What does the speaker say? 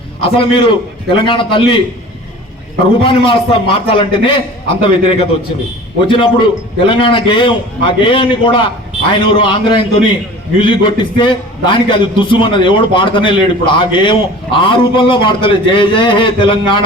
అసలు మీరు తెలంగాణ తల్లి రూపాన్ని మార్చాలంటేనే అంత వ్యతిరేకత వచ్చింది. వచ్చినప్పుడు తెలంగాణ గేయం, ఆ గేయాన్ని కూడా ఆయన ఎవరు ఆంధ్రాయనతోని మ్యూజిక్ కొట్టిస్తే దానికి అది తుస్సుమన్నది, ఎవడు పాడుతూనే లేడు. ఇప్పుడు ఆ గేయం ఆ రూపంలో పాడతలేదు. జయ జయ హే తెలంగాణ.